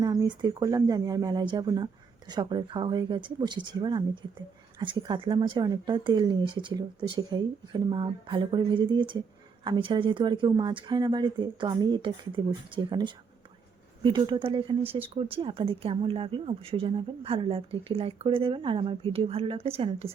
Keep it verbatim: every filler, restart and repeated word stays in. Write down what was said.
আমি স্থির করলাম যে আমি আর মেলায় যাব না। তো সকলের খাওয়া হয়ে গেছে, বসেছি এবার আমি খেতে। আজকে কাতলা মাছের অনেকটা তেল নিয়ে এসেছিলো, তো সেখানেই এখানে মা ভালো করে ভেজে দিয়েছে। আমি ছাড়া যেহেতু আর কেউ মাছ খায় না বাড়িতে, তো আমি এটা খেতে বসেছি এখানে সবার পরে। ভিডিওটা তাহলে এখানে শেষ করছি। আপনাদের কেমন লাগলো অবশ্যই জানাবেন। ভালো লাগলে একটি লাইক করে দেবেন, আর আমার ভিডিও ভালো লাগলে চ্যানেলটি।